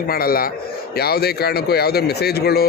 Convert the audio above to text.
ಮಾಡಲ್ಲ. ಯಾವುದೇ ಕಾರಣಕ್ಕೂ ಯಾವುದೇ ಮೆಸೇಜ್ಗಳು.